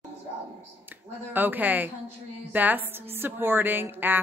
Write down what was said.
Okay, Best Supporting